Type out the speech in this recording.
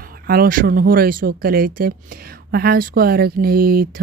Calooshana hurayso kaleete. Waxaan isku aragnay.